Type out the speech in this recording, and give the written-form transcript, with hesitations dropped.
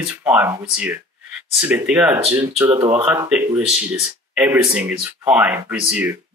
Is fine with you. すべてが順調だと分かって嬉しいです。Everything is fine with you.